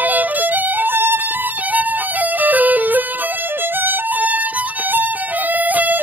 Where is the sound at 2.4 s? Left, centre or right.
Right.